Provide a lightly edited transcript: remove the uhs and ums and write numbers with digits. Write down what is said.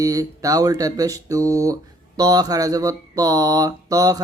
তা উল্টা পেশ তু, ত খারা জবর ত, ত।